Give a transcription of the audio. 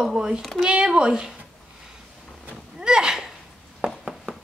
Voy, не voy.